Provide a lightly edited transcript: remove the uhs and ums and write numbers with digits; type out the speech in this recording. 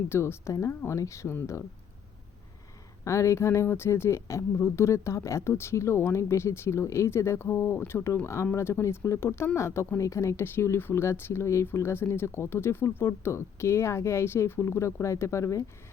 জোস, তাই না? অনেক সুন্দর। আর এখানে হচ্ছে যে রোদ্দুরের তাপ এত ছিল, অনেক বেশি ছিল। এই যে দেখো, ছোট আমরা যখন স্কুলে পড়তাম না, তখন এখানে একটা শিউলি ফুল গাছ ছিল। এই ফুল গাছের নিচে কত যে ফুল পড়তো, কে আগে এসে এই ফুলগুলো কুড়াইতে পারবে।